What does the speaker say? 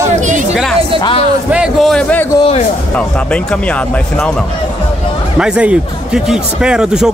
Desgraçado. Vergonha, vergonha. Não, tá bem encaminhado, mas final não. Mas aí, o que espera do jogo?